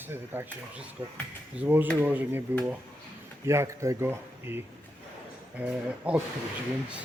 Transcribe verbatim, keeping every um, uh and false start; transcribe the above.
Tak się wszystko złożyło, że nie było jak tego i e, odkryć, więc.